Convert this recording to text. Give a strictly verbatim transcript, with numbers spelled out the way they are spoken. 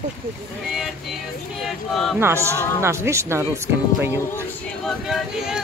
Наш, наш, видишь, на русском поют.